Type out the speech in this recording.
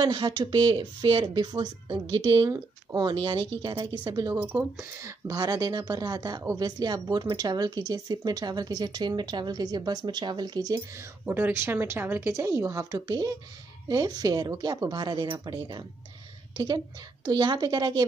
Had to pay fare before getting on, यानी कि कह रहा है कि सभी लोगों को भाड़ा देना पड़ रहा था। ओब्वियसली आप बोट में ट्रैवल कीजिए, शिप में ट्रैवल कीजिए, ट्रेन में ट्रैवल कीजिए, बस में ट्रैवल कीजिए, ऑटो रिक्शा में ट्रैवल कीजिए, you have to pay a fare, okay, आपको भाड़ा देना पड़ेगा, ठीक है। तो यहाँ पे कह रहा है कि।